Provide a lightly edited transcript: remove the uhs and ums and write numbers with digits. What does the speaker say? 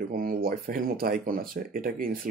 এরকম ওয়াইফাইয়ের মতো আইকন আছে, এটাকে ইনস্টল।